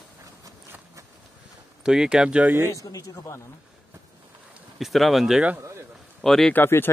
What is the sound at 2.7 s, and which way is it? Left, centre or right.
Speech, left.